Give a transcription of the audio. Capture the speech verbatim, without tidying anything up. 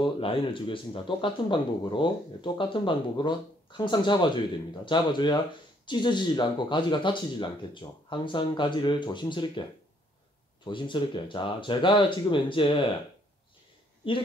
라인을 주겠습니다. 똑같은 방법으로, 똑같은 방법으로 항상 잡아줘야 됩니다. 잡아줘야 찢어지질 않고 가지가 다치질 않겠죠. 항상 가지를 조심스럽게, 조심스럽게. 자, 제가 지금 현재 이렇게